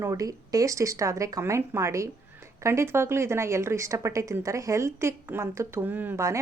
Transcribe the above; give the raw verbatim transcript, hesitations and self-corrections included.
ನೋಡಿ, ಟೇಸ್ಟ್ ಇಷ್ಟ ಆದರೆ ಕಮೆಂಟ್ ಮಾಡಿ. ಖಂಡಿತವಾಗ್ಲೂ ಇದನ್ನು ಎಲ್ಲರೂ ಇಷ್ಟಪಟ್ಟೆ ತಿಂತಾರೆ. ಹೆಲ್ತಿ ಅಂತೂ ತುಂಬಾ.